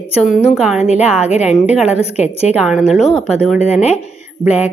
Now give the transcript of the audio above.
ഒന്നും കാണുന്നില്ല, ആകെ രണ്ട് കളർ സ്കെച്ചേ കാണുന്നുള്ളൂ. അപ്പോൾ അതുകൊണ്ട് തന്നെ ബ്ലാക്ക്.